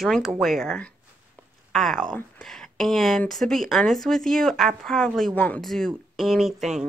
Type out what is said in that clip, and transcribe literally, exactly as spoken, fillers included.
Drinkware aisle. And to be honest with you, I probably won't do anything.